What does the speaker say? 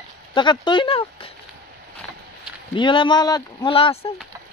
Takatoy na. Di wala malasa.